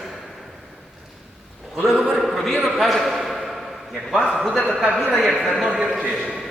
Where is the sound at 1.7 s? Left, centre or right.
Centre.